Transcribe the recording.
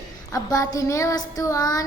అబ్బా, తినే వస్తువా?